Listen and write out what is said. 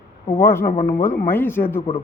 உபாசனை பண்ணும்போது மை சேர்த்து கொடுப்போம்.